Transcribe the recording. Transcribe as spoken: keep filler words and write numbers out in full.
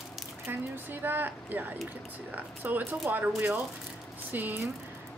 Can you see that? Yeah, you can see that. So it's a water wheel scene.